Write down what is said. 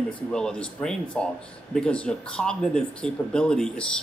If you will, or this brain fog, because your cognitive capability is